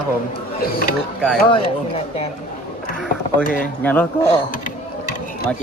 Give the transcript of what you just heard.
ผม ซุปไก่ โอเค งั้นเราก็ มากิน